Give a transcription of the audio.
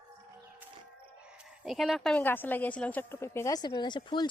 এখানে একটা আমি গাছ লাগিয়েছিলাম, ছোট্ট পেঁপে গাছ, পেঁপে গাছে ফুল।